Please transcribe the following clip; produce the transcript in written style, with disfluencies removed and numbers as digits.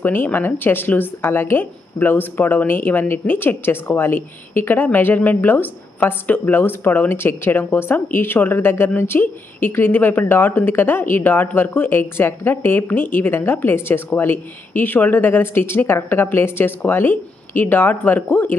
మనం chest loose అలాగే blouse పొడవుని ఇవన్నిటిని చెక్ చేసుకోవాలి. ఇక్కడ measurement blouse first blouse పొడవుని check చేయడం కోసం ఈ షోల్డర్ దగ్గర నుంచి ఈ క్రింది వైపున డాట్ ఉంది కదా, ఈ డాట్ వరకు ఎగ్జాక్ట్గా టేప్ని ఈ విధంగా ప్లేస్ చేసుకోవాలి. ఈ షోల్డర్ దగ్గర స్టిచ్ని కరెక్ట్గా ప్లేస్ చేసుకోవాలి. ఈ డాట్ వరకు.